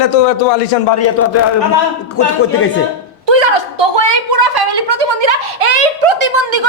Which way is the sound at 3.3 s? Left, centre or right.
Right.